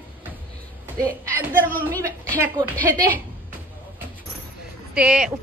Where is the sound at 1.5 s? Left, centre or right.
Right.